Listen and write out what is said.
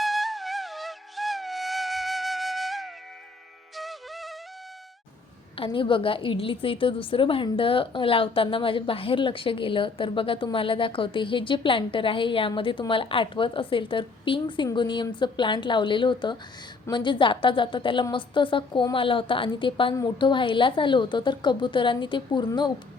आणि बघा, इडलीचं इथं दुसरं भांडं लावताना माझ्या बाहेर लक्ष गेलं, तर बघा तुम्हाला दाखवते. हे जे प्लांटर आहे यामध्ये तुम्हाला आठवत असेल तर पिंक सिंगोनियमचं प्लांट लावलेलं होतं. म्हणजे जाता जाता त्याला मस्त असा कोंब आला होता आणि ते पान मोठं व्हायलाच आलं होतं, तर कबुतरांनी ते पूर्ण.